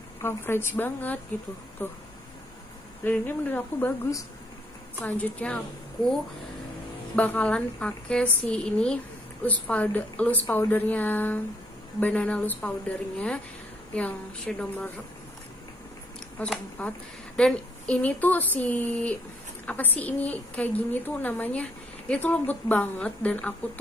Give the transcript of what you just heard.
Coverage banget gitu tuh. Dan ini menurut aku bagus. Selanjutnya aku bakalan pakai si ini loose powdernya, banana loose powdernya yang shade nomor 04. Dan ini tuh si apa sih ini kayak gini tuh namanya, ini tuh lembut banget dan aku tuh.